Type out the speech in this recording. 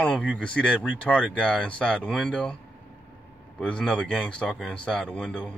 I don't know if you can see that retarded guy inside the window, but there's another gangstalker inside the window.